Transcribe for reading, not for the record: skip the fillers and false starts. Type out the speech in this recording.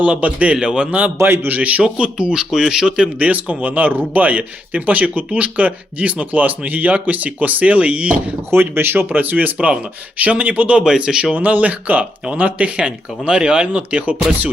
Лабаделя, вона байдуже, що котушкою, що тим диском вона рубає. Тим паче котушка дійсно класної якості, косили її, хоч би що, працює справно. Що мені подобається, що вона легка, вона тихенька, вона реально тихо працює.